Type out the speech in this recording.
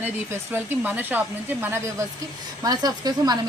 అనేది ఈ ఫెస్టివల్కి మన షాప్ నుంచి మన వ్యూవర్స్కి, మన సబ్స్క్రైబర్స్ మనం.